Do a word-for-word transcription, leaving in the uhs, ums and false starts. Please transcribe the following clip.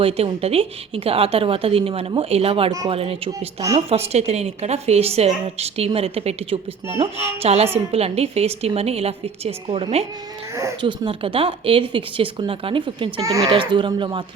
అయితే ఉంటుంది. ఇంకా ఆ తర్వాత దీన్ని మనము ఎలా వాడుకోవాలని చూపిస్తాను. ఫస్ట్ అయితే నేను ఇక్కడ ఫేస్ స్టీమర్ అయితే పెట్టి చూపిస్తున్నాను. చాలా సింపుల్ అండి. ఫేస్ స్టీమర్ని ఇలా ఫిక్స్ చేసుకోవడమే. చూస్తున్నారు కదా, ఏది ఫిక్స్ చేసుకున్నా కానీ ఫిఫ్టీన్ సెంటీమీటర్స్ దూరంలో మాత్రం.